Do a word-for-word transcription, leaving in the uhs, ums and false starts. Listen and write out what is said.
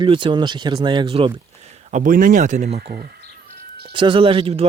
Люці воно ще хер знає як зробить. Або й наняти нема кого. Все залежить від